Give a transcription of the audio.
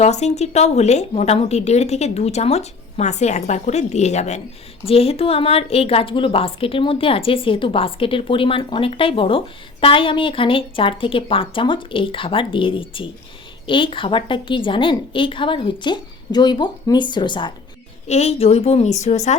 10 ইঞ্চির টব হলে মোটামুটি 1.5 থেকে 2 চামচ মাসে একবার করে দিয়ে যাবেন। যেহেতু আমার এই গাছগুলো বাস্কেটের মধ্যে আছে, সেহেতু বাস্কেটের পরিমাণ অনেকটাই বড়, তাই আমি এখানে 4 থেকে 5 চামচ এই খাবার দিয়ে দিচ্ছি। এই খাবারটা কি জানেন? এই খাবার হচ্ছে জৈব মিশ্র সার। এই জৈব মিশ্র সার।